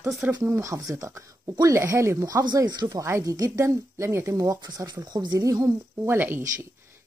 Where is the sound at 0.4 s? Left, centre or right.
Right.